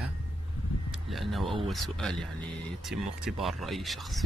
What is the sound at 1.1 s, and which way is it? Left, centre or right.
Speech, centre.